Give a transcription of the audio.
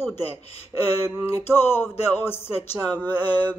To ovde osećam.